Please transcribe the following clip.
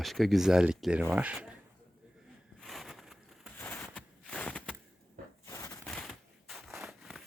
Başka güzellikleri var.